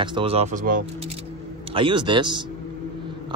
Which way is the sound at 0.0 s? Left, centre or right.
Centre.